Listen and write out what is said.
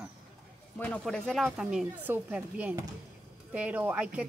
Bueno, por ese lado también, súper bien. Pero hay que